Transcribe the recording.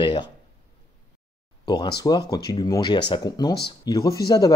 Or un soir, quand il eut mangé à sa contenance, il refusa d'avaler.